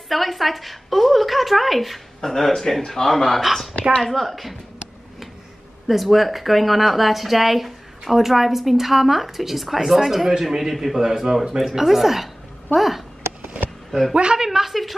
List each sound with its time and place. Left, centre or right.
0.1 s a man's voice: centre
5.9 s speech: centre
13.4 s a sound: right
14.1 s speech: right; by 15.0 s centre